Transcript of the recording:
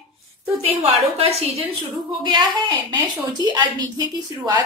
तो त्योहारों का सीजन शुरू हो गया है, मैं सोची आज मीठे की शुरुआत।